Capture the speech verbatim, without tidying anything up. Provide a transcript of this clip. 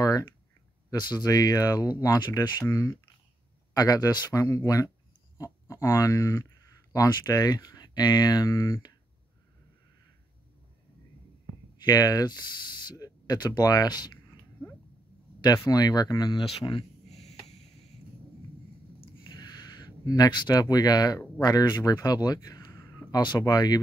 Art. This is the uh, launch edition. I got this when, when on launch day, and yeah, it's it's a blast. Definitely recommend this one. Next up, we got Riders Republic, also by